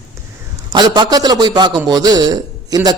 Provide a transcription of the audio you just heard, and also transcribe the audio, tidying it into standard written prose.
அது பக்கத்தில் போய் பார்க்கும்போது இந்த